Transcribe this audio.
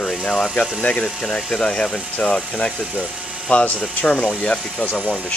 Now I've got the negative connected. I haven't connected the positive terminal yet because I wanted to